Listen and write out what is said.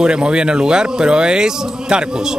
Cubre muy bien el lugar, pero es Tarkus.